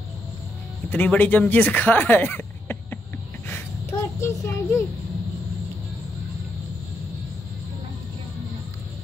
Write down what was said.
इतनी बड़ी चमची से खा रहा है। छोटी सी।